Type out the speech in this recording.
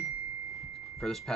For this